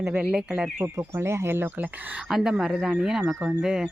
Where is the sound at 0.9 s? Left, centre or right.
Right.